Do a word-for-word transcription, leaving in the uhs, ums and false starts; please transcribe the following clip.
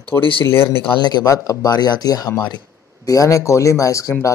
थोड़ी सी लेयर निकालने के बाद अब बारी आती है हमारी। भैया ने कोली में आइसक्रीम डाल।